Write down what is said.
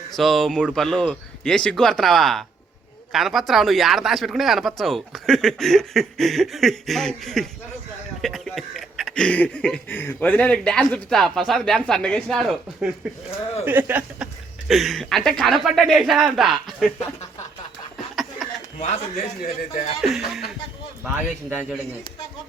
So 3 పళ్ళు. ఏ సిగ్గు పడుతున్నావా? కనపచ్చరావు నువ్వు, ఏడ దాచి పెట్టుకునే కనపచ్చవు. వదిన నీకు డ్యాన్స్ చూపిస్తా. ప్రసాద్ డ్యాన్స్ అన్నగేసినాడు అంటే కనపడ్డా వేసినాడంట. బాగా వేసింది దాని చూడండి.